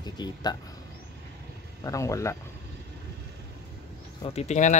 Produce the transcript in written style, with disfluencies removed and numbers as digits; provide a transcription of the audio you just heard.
Kikita. Parang wala. So titingnan.